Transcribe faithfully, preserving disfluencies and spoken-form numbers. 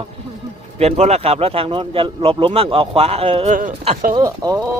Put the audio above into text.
เปลี่ยนพลขับแล้วทางโน้นจะหลบหลุมมั่งออกขวาเออเออเออโอ้